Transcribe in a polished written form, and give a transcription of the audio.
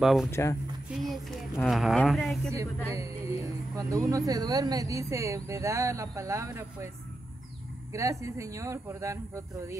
Va, mucha. Sí, es cierto. Ajá. Siempre hay que recordar de Dios. Cuando uno se duerme dice, ¿verdad? La palabra, pues, gracias Señor por darnos otro día.